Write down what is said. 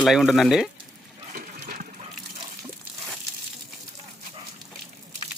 Live ఉంటుందండి.